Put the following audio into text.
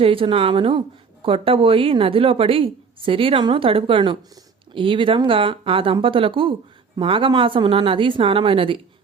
చేయుచున్న ఆమెను కొట్టబోయి నదిలో పడి శరీరమును తడుపుకొనెను. ఈ విధంగా ఆ దంపతులకు మాఘమాసమున నదీ స్నానమైనది.